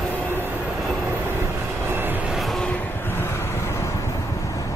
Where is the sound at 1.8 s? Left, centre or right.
Right.